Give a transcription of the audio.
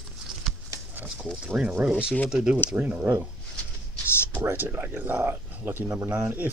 That's cool. 3 in a row. Let's see what they do with 3 in a row. Scratch it like it's hot. Lucky number 9 if